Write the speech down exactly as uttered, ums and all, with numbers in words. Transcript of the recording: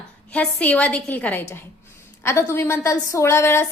ह्या सेवा देखील करायच्या आहेत. आता तुम्ही म्हणताल सोळा वेळा.